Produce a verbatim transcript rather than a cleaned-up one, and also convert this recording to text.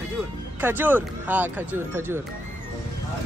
खजूर, हा खजूर खजूर.